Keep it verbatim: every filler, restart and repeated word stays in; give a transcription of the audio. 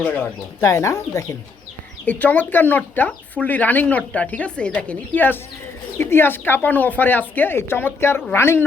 টাকা রাখবো। তাই না? দেখেন এই চমৎকার নটটা, ফুললি রানিং নটটা, ঠিক আছে? এই দেখেন, ইতিহাস ইতিহাস কাঁপানো অফারে আজকে এই চমৎকার রানিং।